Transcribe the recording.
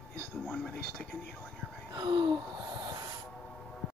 Is the one where they stick a needle in your vein.